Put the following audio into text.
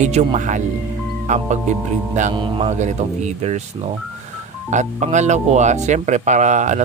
Medyo mahal ang pagbe-breed ng mga ganitong feeders, no? At pangalawa, siyempre para ano